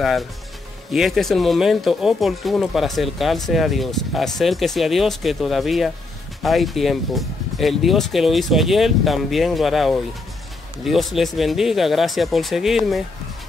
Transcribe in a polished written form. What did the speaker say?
Y este es el momento oportuno para acercarse a Dios. Acérquese a Dios, que todavía hay tiempo. El Dios que lo hizo ayer también lo hará hoy. Dios les bendiga. Gracias por seguirme.